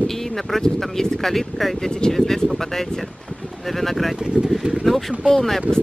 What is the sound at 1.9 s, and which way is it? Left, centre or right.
Speech, centre.